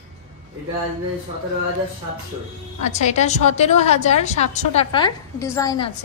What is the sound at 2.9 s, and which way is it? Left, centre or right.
A woman's voice, centre.